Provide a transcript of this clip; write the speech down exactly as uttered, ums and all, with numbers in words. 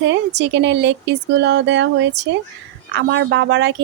চিকেনের লেগ পিসগুলোও দেওয়া হয়েছে। আমার বাবারা।